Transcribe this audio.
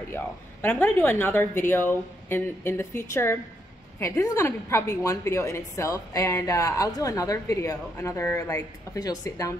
Y'all. But I'm gonna do another video in the future. Okay, this is gonna be probably one video in itself, and I'll do another video, another like official sit down.